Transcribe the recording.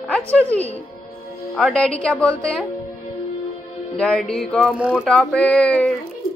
अच्छा जी, और डैडी क्या बोलते हैं? डैडी का मोटा पेट।